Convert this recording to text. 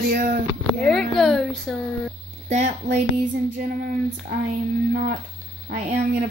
There it goes, son. That, ladies and gentlemen, I am gonna